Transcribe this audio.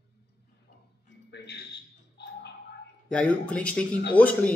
Entendi. E aí o cliente tem que, os clientes